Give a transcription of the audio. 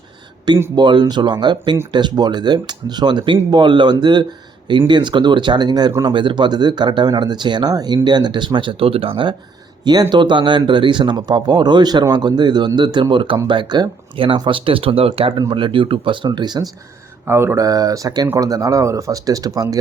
Pink பால்னு சொல்லுவாங்க, pink test ball இது. So அந்த பிங்க் பாலில் வந்து இந்தியன்ஸ்க்கு வந்து ஒரு சேலஞ்சிங்காக இருக்கும்னு நம்ம எதிர்பார்த்தது கரெக்டாகவே நடந்துச்சு. ஏன்னா இந்தியா இந்த டெஸ்ட் மேட்சை தோத்துட்டாங்க. ஏன் தோத்தாங்கன்ற ரீசன் நம்ம பார்ப்போம். ரோஹித் சர்மாவுக்கு வந்து இது வந்து திரும்ப ஒரு கம்பேக்கு. ஏன்னா ஃபஸ்ட் டெஸ்ட் வந்து அவர் கேப்டன் பண்ணல due to personal reasons. அவரோட செகண்ட் குழந்தைனால அவர் ஃபஸ்ட் டெஸ்ட்.